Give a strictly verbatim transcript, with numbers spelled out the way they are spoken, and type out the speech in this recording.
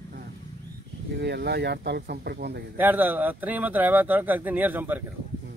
ಈಗ ಎಲ್ಲ ಎರಡು ತಾಲೂಕು ಸಂಪರ್ಕ ಒಂದಾಗಿದೆ. ಎರಡು ಅಥಣಿ ಮತ್ತು ರಾಯಬಾಗ ತಾಲೂಕು ಅಗದಿ ನೇರ ಸಂಪರ್ಕ ಇರೋದು.